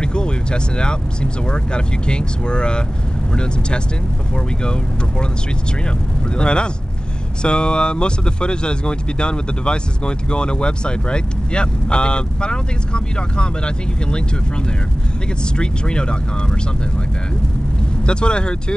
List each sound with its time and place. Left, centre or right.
0.0 s speech: left
5.9 s speech: left
15.5 s speech: left
18.0 s speech: left